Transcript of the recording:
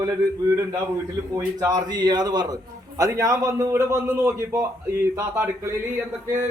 ഒരു വീടുണ്ട്, ആ വീട്ടിൽ പോയി ചാർജ് ചെയ്യാന്ന് പറഞ്ഞത്. അത് ഞാൻ ഇവിടെ വന്ന് നോക്കിയപ്പോ ഈ താത്ത അടുക്കളയിൽ എന്തൊക്കെ